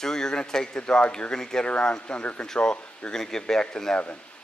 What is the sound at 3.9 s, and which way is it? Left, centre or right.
Speech, left.